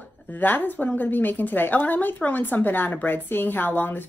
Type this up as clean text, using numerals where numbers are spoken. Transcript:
That is what I'm going to be making today. Oh, and I might throw in some banana bread, seeing how long this